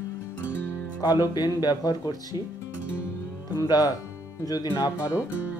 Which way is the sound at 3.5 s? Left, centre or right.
Left.